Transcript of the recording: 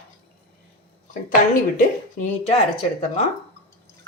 கொஞ்சம் தண்ணி விட்டு நீட்டாக அரைச்சி எடுத்துடலாம்.